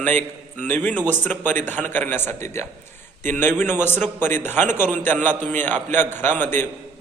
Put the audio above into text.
एक नवीन वस्त्र परिधान करण्यासाठी द्या. ते नवीन वस्त्र परिधान करून त्यांना तुम्ही आपल्या घरामध्ये.